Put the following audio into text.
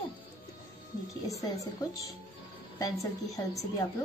देखिए इस तरह से कुछ पेंसिल की हेल्प से भी आप लोग।